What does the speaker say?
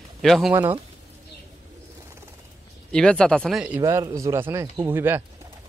Ibá húma no? Ibár zat asé né? Ibár zur asé né? Húbuhú ibá?